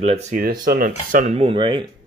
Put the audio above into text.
Let's see, this Sun and Moon, right?